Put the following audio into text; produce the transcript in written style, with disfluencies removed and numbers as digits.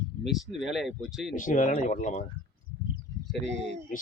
Machine வேலையாகி போச்சு. Machine வேலை ஓட்டலாமா? சரி.